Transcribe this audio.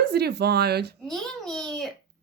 Визрівають. Ні-ні.